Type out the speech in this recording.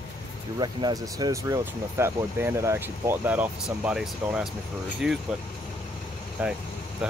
If you recognize this hose reel, it's from the Fat Boy Bandit. I actually bought that off of somebody, so don't ask me for reviews, but hey, the